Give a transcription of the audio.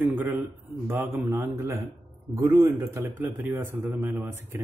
குரல் பாகம் 4 குரு என்ற தலைப்பில் பெரியவா சொல்கிறத மேலே வாசிக்கிறேன்.